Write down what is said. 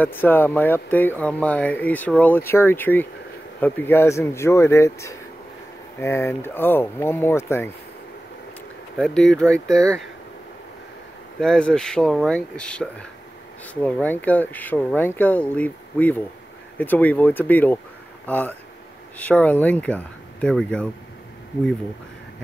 That's my update on my Acerola cherry tree. Hope you guys enjoyed it. And oh, one more thing. That dude right there, that is a Schlenkerla weevil. It's a weevil, it's a beetle. Schlenkerla, there we go, weevil.